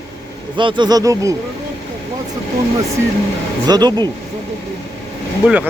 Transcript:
За добу. Переробка 20 тонн насіння. За добу. За добу. Бляха.